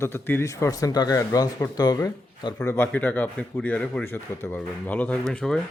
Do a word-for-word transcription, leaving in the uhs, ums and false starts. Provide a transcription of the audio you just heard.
অন্তত তিরিশ পার্সেন্ট টাকা অ্যাডভান্স করতে হবে, তারপরে বাকি টাকা আপনি কুরিয়ারে পরিশোধ করতে পারবেন। ভালো থাকবেন সবাই।